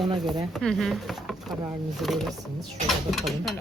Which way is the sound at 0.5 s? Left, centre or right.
Centre.